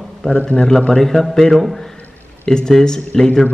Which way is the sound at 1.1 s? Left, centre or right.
Centre.